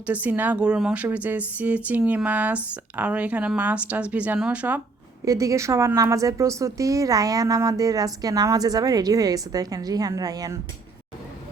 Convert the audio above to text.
করতেছি না, গরুর মাংস ভিজেছি, চিংড়ি মাছ, আর এখানে মাছ টাছ ভিজানো সব। এদিকে সবার নামাজের প্রস্তুতি। রায়ান আমাদের আজকে নামাজে যাবে, রেডি হয়ে গেছে দেখেন রিহান রায়ান।